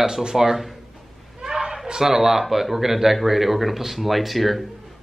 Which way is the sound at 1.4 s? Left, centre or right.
Centre.